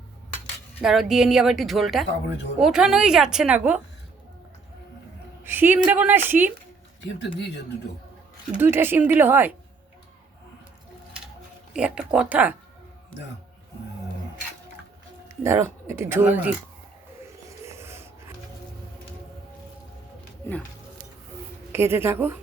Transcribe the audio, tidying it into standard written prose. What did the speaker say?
দাঁড়াও, দিয়ে নিয়ে আবার একটু ঝোলটা। তারপরে ঝোল। ওঠানোই যাচ্ছে না গো। শিম দেবো না শিম? শিম তো দিয়েছো দুটো। দুইটা শিম দিলে হয়? এই একটা কথা। দাও। দাঁড়াও, একটু ঝোল দিই। না, খেতে থাকো।